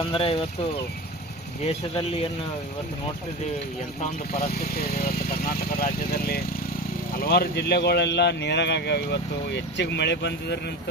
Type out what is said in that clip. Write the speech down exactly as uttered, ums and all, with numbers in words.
ಅಂದರೆ ಇವತ್ತು ದೇಶದಲ್ಲಿ ಏನು ಇವತ್ತು ನೋಡ್ತಿದ್ದೀವಿ, ಎಂಥ ಒಂದು ಪರಿಸ್ಥಿತಿ ಇದೆ. ಇವತ್ತು ಕರ್ನಾಟಕ ರಾಜ್ಯದಲ್ಲಿ ಹಲವಾರು ಜಿಲ್ಲೆಗಳೆಲ್ಲ ನೀರಾಗಾಗ್ಯಾವ. ಇವತ್ತು ಹೆಚ್ಚಿಗೆ ಮಳೆ ಬಂದಿದ್ರಿಂದ.